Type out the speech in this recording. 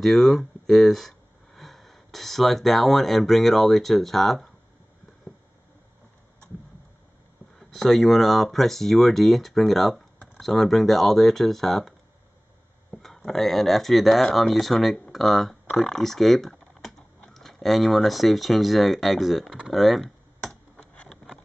Do is to select that one and bring it all the way to the top. So you want to press U or D to bring it up. So I'm going to bring that all the way to the top. Alright, and after that, you just want to click escape, and you want to save changes and exit. Alright.